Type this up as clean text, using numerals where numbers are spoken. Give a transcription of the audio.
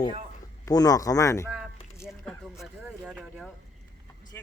ผู้นอกเขามานี่ ว่าเห็นกระทงกระเทยเดี๋ยวเดี๋ยวเดี๋ยว